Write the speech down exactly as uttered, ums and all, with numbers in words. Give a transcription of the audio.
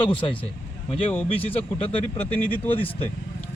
घुसायचंय. म्हणजे ओबीसीचं कुठंतरी प्रतिनिधित्व दिसतंय.